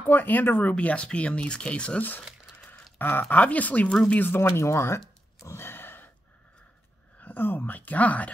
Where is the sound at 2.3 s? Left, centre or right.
Centre.